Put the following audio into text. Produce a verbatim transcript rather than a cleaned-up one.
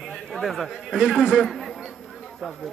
Rilkuzo.